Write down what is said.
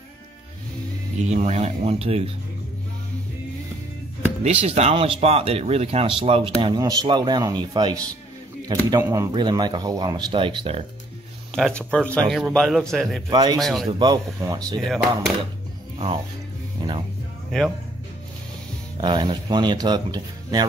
Get him around that one tooth. This is the only spot that it really kind of slows down. You want to slow down on your face because you don't want to really make a whole lot of mistakes there. That's the first thing everybody looks at. If face is the vocal point. See that bottom lip off, you know. Yep. And there's plenty of tuck. Now,